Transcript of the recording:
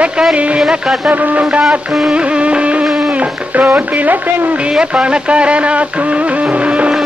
കരിയില കസവുമുണ്ടാക്കും, റോട്ടിലെ തെണ്ടിയെ പണക്കാരനാക്കും.